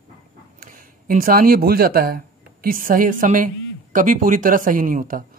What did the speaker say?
इंसान ये भूल जाता है कि सही समय कभी पूरी तरह सही नहीं होता।